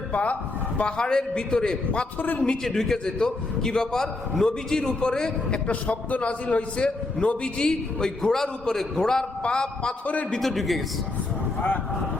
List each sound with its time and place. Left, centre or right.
0.1 s a man's voice: left
2.1 s a man's voice: left
2.4 s a man's voice: centre
10.4 s a man's voice: centre